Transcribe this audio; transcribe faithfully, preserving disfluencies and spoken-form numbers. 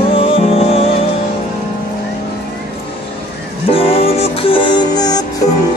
너무 큰 아픔.